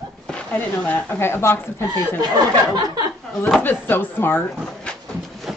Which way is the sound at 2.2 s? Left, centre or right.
Right.